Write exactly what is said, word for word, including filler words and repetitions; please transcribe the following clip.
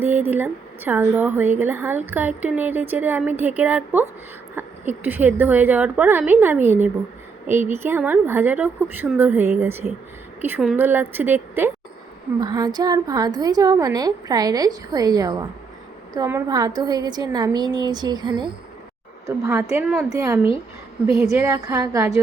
দিয়ে দিলাম। চাল দেওয়া হয়ে গেলে হালকা একটু নেড়ে চেড়ে আমি ঢেকে রাখবো। একটু সেদ্ধ হয়ে যাওয়ার পর আমি নামিয়ে নেব। এইদিকে আমার ভাজাটাও খুব সুন্দর হয়ে গেছে, কি সুন্দর লাগছে দেখতে। ভাজা আর ভাত হয়ে যাওয়া মানে ফ্রাইড রাইস হয়ে যাওয়া। তো আমার ভাতও হয়ে গেছে, নামিয়ে নিয়েছি এখানে। তো ভাতের মধ্যে আমি ভেজে রাখা গাজর।